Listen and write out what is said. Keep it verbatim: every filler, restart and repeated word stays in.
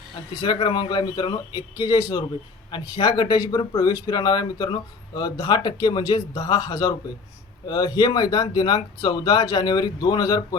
आणि तिसऱ्या क्रमांकाला आहे मित्रांनो एक्केचाळीस हजार रुपये. आणि ह्या गटाची पण प्रवेश फी राहणार आहे मित्रांनो अ, दहा टक्के म्हणजेच दहा हजार रुपये. अ, हे मैदान दिनांक चौदा जानेवारी दोन हजार.